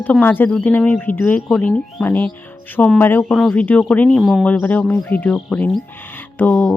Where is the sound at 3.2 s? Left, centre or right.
Centre.